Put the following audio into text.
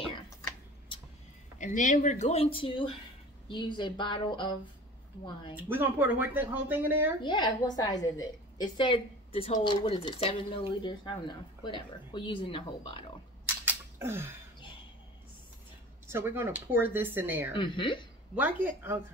And then we're going to use a bottle of wine. We're going to pour the whole thing in there? Yeah, what size is it? It said this whole, what is it, 7 milliliters? I don't know. Whatever. We're using the whole bottle. Yes. So we're going to pour this in there. Mm-hmm. Why can't, okay.